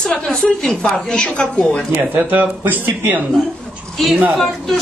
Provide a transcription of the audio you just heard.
Инсульт, инфаркт, еще какого? Нет, это постепенно. И не надо. Факт то,